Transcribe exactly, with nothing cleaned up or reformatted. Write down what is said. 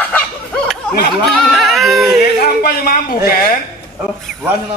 Eh, sampah yang mambu kan? Buahnya.